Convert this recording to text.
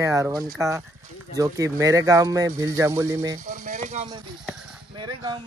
Urban का, जो कि मेरे गांव में भील जाम्बोली में और मेरे गांव में भी, मेरे गांव।